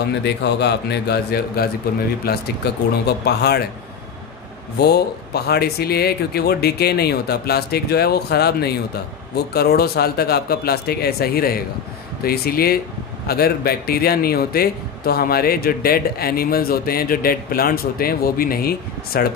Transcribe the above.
हमने देखा होगा आपने गाज़ीपुर में भी प्लास्टिक का कूड़ों का पहाड़ है। वो पहाड़ इसीलिए है क्योंकि वो डिके नहीं होता, प्लास्टिक जो है वो ख़राब नहीं होता, वो करोड़ों साल तक आपका प्लास्टिक ऐसा ही रहेगा। तो इसीलिए अगर बैक्टीरिया नहीं होते तो हमारे जो डेड एनिमल्स होते हैं, जो डेड प्लांट्स होते हैं, वो भी नहीं सड़।